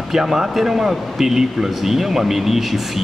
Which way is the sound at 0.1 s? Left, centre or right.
Centre.